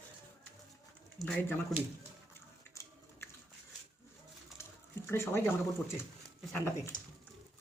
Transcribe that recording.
গায়ের জামা খুলি। শীতকালে সবাই জামা কাপড় পরছে ঠান্ডাতে।